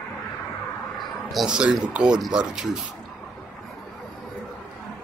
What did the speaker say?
On same recording by the truth.